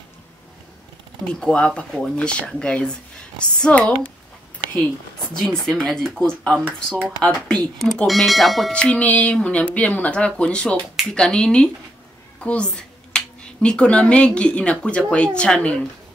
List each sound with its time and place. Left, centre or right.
1.2 s speech: centre
5.3 s speech: centre
8.7 s speech: centre